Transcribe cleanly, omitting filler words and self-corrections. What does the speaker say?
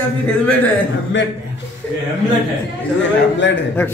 Helmet है, helmet, ये हेमलेट है, चलो हेमलेट है।